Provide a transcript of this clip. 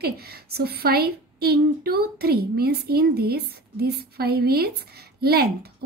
Okay, so 5 into 3 means in this 5 is length.